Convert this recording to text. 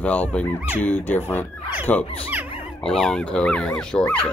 Developing two different coats, a long coat and a short coat.